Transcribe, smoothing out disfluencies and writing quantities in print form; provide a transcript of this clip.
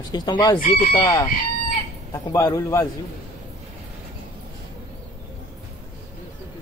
Acho que eles estão vazios, que tá com barulho vazio.